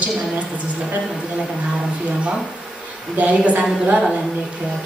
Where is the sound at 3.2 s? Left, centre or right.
Right.